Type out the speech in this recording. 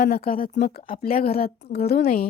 नकारात्मक आपल्या घरात घडू नये.